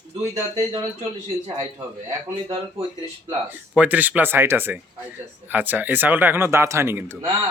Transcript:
দুই দাঁতেই ধরেন 40 ইঞ্চি হাইট হবে, এখনই ধরেন 35 plus. 35 plus height আছে। হাইট আছে। আচ্ছা, এই ছাগলটা এখনো দাঁত হয়নি কিন্তু। না।